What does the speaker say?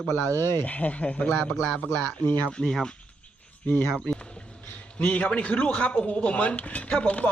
บักลาเอ้ยบักลาบักลาบักลานี่ครับนี่ครับ นี่ครับ นี่ครับอันนี้คือลูกครับโอ้โหผมเหมือนถ้าผมบอก